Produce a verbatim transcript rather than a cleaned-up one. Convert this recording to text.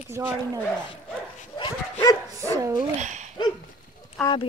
Because you already know that. So, I'll be